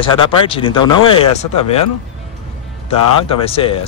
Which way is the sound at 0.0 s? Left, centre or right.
Centre.